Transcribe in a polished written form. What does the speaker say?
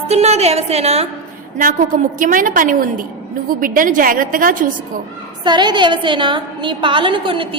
వస్తున్నా దేవసేన. నాకు ఒక ముఖ్యమైన పని ఉంది. నువ్వు బిడ్డను జాగ్రత్తగా చూసుకో. సరే దేవసేన, నీ పాలను కొన్ని.